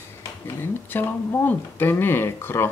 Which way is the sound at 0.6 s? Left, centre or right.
Left.